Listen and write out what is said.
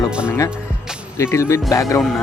பண்ணுங்கள். Little bit background.